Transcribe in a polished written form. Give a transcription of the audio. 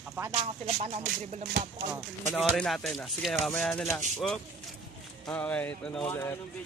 Papakita ko sila paano ako mag-dribble ng mapa. Oh, panoorin natin ah. Sige, mamaya na lang. Oop. Okay, ito na ulit.